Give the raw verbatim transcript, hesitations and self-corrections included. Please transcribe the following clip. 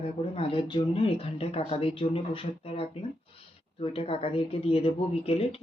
করে মাজার জন্য, এখানটায় কাকাদের জন্য প্রসাদটা রাখলাম। তো এটা কাকাদেরকে দিয়ে দেবো বিকেলে।